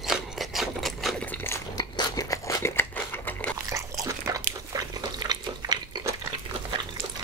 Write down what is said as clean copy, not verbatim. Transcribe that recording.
(no speech)